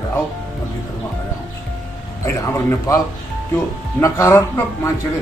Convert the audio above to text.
आऊ, म गीतहरूमा अगाडि आउँछु। अहिले हाम्रो नेपाल त्यो नकारात्मक मान्छेले।